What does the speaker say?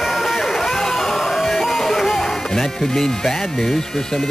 And that could mean bad news for some of the